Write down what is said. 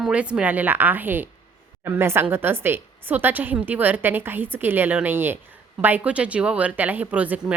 मुळेच मिळालेला आहे. रम्या सांगत असते, स्वतःच्या हिमतीवर त्याने काहीच केलेलं नाहीये, बायकोच्या जीवावर त्याला हे प्रोजेक्ट.